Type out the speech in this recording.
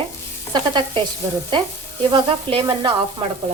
ಸಖತ್ತಾಗಿ ಟೇಸ್ಟ್ ಬರುತ್ತೆ. ಇವಾಗ ಫ್ಲೇಮನ್ನು ಆಫ್ ಮಾಡ್ಕೊಳ್ಳೋಣ.